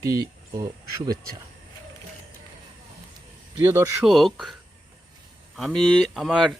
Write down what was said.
ও শুভেচ্ছা। প্রিয় দর্শক, আমি আমার